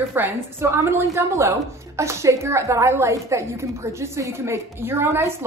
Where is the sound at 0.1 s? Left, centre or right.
Right.